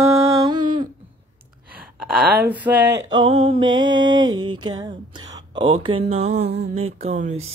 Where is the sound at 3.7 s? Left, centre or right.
Right.